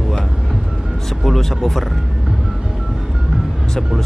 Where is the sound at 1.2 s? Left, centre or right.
Centre.